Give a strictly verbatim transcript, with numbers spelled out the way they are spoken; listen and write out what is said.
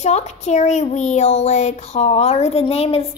Shock Cherry Wheel car. The name is